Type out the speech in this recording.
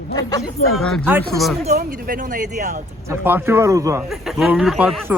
Ha, cipsi var. Arkadaşımın doğum günü, ben ona hediye aldım. Ha, parti var o zaman. Doğum günü partisi.